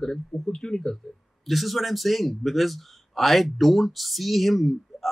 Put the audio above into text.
करें, वो खुद क्यों नहीं करते? This is what I'm saying, because I don't see him.